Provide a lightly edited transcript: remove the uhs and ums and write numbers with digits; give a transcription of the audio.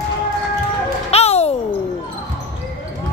Oh!